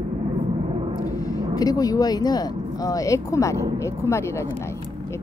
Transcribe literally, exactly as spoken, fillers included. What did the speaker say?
그리고 이 아이는 어, 에코마리, 에코마리라는 아이.